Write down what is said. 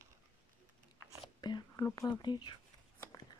Pero no lo puedo abrir.